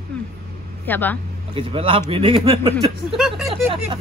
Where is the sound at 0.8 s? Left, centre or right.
Centre.